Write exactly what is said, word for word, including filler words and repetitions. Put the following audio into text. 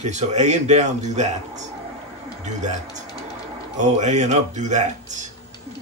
Okay, so A and down do that. Do that. Oh, A and up do that.